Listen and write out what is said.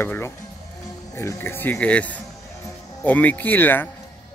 Pueblo. El que sigue es Omiquila.